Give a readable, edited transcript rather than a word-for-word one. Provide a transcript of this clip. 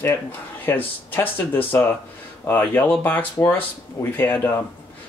That has tested this yellow box for us. We've had